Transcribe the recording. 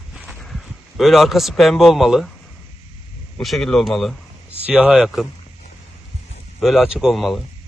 Böyle arkası pembe olmalı. Bu şekilde olmalı. Siyaha yakın. Böyle açık olmalı.